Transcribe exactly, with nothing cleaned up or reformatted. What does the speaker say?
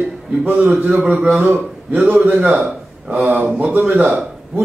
ఇబ్బందులు వచ్చినప్పుడు కూడాను ఏదో విధంగా మొత్తం మీద.